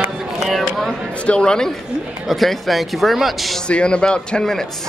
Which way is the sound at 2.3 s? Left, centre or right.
Centre.